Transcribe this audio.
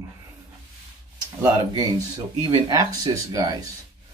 A lot of gains. So even Axis, guys.